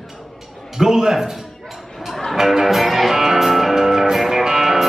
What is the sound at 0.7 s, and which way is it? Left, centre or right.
Speech, centre.